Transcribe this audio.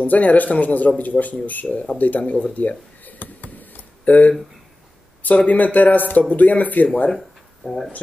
Urządzenia, resztę można zrobić właśnie już update'ami over the air. Co robimy teraz, to budujemy firmware.